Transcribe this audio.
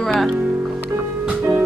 Camera.